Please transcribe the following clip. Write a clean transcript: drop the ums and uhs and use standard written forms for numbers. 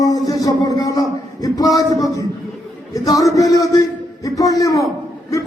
जे सपोर्ट काढला, ही पळायची होती, ही दारू पेली होती, ही पडली मग मी.